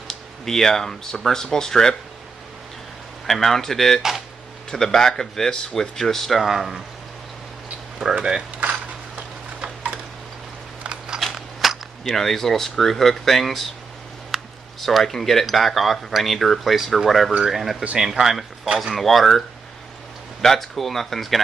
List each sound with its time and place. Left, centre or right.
0.1 s speech: centre
3.3 s speech: centre
8.0 s speech: centre
8.5 s a sound: right
11.1 s mechanisms: centre
12.2 s speech: centre
18.9 s speech: centre
20.4 s speech: centre